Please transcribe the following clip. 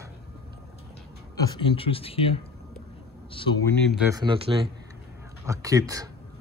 Of interest here, so we need definitely a kit.